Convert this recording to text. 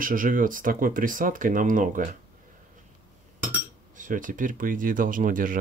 Живет с такой присадкой намного. Все, теперь, по идее, должно держаться.